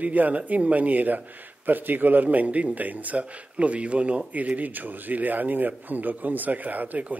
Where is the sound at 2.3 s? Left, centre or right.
Right.